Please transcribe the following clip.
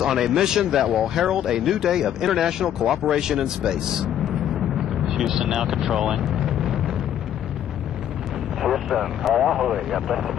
On a mission that will herald a new day of international cooperation in space. Houston now controlling. Houston.